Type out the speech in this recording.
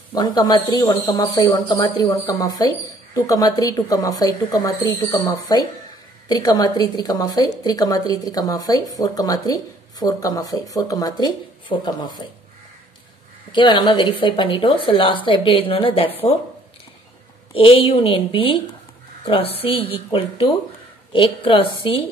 1 comma 3, 1 comma 5, 1 comma 3, 1 comma 5, 2 comma 3, 2 comma 5, 2 comma 3, 2 comma 5, 3 comma 3, 3 comma 5, 3 comma 3, 3 comma 5, 4 comma 3, 4 comma 5, 4 comma 3, 4 comma 5. ஓகேவா? நம்ம verify பண்ணிட்டோம். So லாஸ்ட்டாக எப்படி எழுதணும்னா, therefore A union B cross C equal to A cross C.